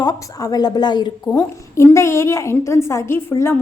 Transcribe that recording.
Shops அவைலபிளாக இருக்கும். இந்த ஏரியா என்ட்ரன்ஸ் ஆகி ஃபுல்லாக.